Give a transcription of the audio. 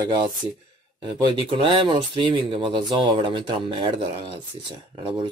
Ragazzi. Poi dicono, ma lo streaming, ma DAZN va veramente una merda, ragazzi, cioè, una roba.